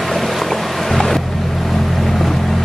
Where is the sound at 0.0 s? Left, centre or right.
Centre.